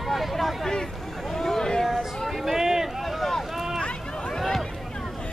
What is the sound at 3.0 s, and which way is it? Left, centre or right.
Boat, centre.